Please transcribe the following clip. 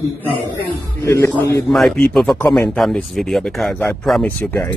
Really need my people for comment on this video, because I promise you guys.